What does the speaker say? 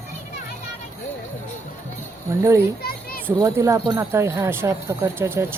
मंडळी, सुरुवातीला आपण आता ह्या अशा प्रकारच्या ज्या